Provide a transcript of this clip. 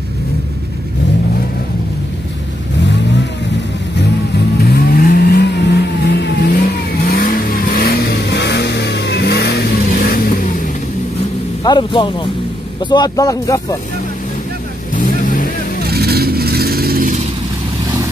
قرب اطلع من هون، بس اوعى تضلك مقفل.